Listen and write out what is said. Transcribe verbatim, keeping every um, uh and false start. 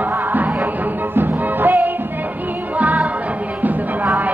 They said he was a big surprise.